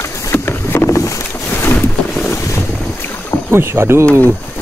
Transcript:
Wih, aduh.